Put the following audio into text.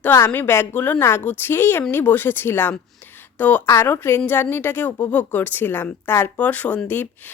তো আমি ব্যাগগুলো না গুছিয়েই এমনি বসেছিলাম, তো আরও ট্রেন জার্নিটাকে উপভোগ করছিলাম। তারপর সন্দীপ